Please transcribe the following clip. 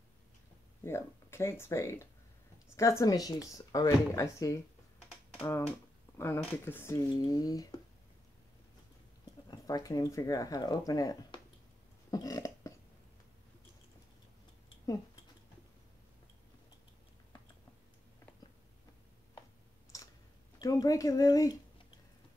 Yeah, Kate Spade. It's got some issues already, I see. I don't know if you can see. If I can even figure out how to open it. Don't break it, Lily.